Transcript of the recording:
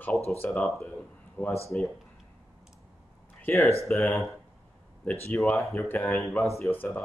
How to set up the OSMill. Here's the GUI. You can advance your setup.